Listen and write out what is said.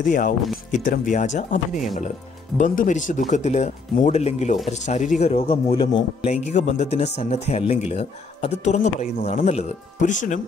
ആവും ഇത്തരം വ്യാജ അഭിനയങ്ങൾ. ബന്ധു മരിച്ച ദുഃഖത്തിൽ മൂടല്ലെങ്കിലോ ശാരീരിക രോഗം മൂലമോ ലൈംഗിക ബന്ധത്തിന് സന്നദ്ധയല്ലെങ്കിൽ അത് തുറന്നു പറയുന്നതാണ് നല്ലത്. പുരുഷനും